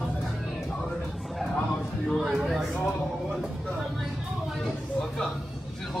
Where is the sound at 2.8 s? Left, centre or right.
Centre.